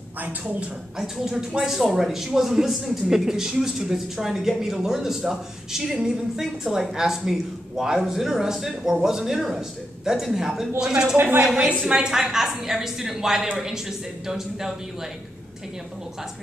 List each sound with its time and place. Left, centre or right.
0.2 s a woman's voice: right
0.9 s speech: centre
11.1 s a woman's voice: right
11.9 s speech: centre